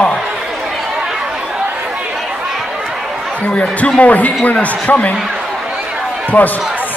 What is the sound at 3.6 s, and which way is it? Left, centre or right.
Speech, left.